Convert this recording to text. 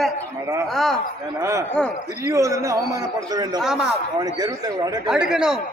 ஆமாடா. ஏன்னா துரியோதனை அவமானப்படுத்த வேண்டும். ஆமா. அவனுக்கு கர்வத்தை அடக்கணும்.